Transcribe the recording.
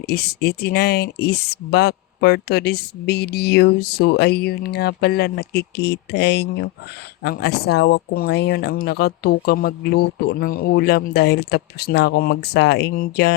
Is 89 is back for today's video. So ayun nga pala, nakikita nyo ang asawa ko ngayon ang nakatuka magluto ng ulam dahil tapos na ako magsaing dyan.